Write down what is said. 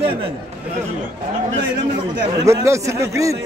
والله الا من القدام. من الناس البكرين.